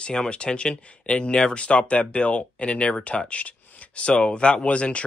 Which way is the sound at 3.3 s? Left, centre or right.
Left.